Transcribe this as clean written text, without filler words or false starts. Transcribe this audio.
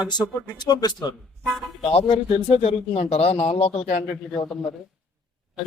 నాకు సపోర్ట్ ఇచ్చి పంపిస్తున్నారు. బాబు గారికి తెలిసే జరుగుతుందంటారా నాన్ లోకల్ క్యాండిడేట్లకి ఇవ్వటం మరి?